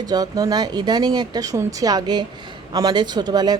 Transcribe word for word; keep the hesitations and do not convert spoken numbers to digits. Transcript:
যত্ন নেয়। ইদানিং একটা শুনছি, আগে আমাদের ছোটোবেলায়।